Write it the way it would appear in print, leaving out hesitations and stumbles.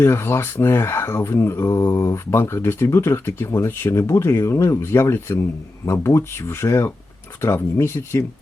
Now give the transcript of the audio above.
Власне, в банках-дистриб'юторах таких монет ще не буде, і вони з'являться, мабуть, вже в травні місяці.